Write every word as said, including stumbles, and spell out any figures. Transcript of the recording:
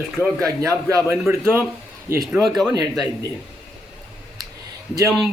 ಶ್ಲೋಕ ಜ್ಞಾಪಕ ಬಂದ್ಬಿಡ್ತು. ಈ ಶ್ಲೋಕವನ್ನು ಹೇಳ್ತಾ ಇದ್ದೀನಿ. ಜಂಬ.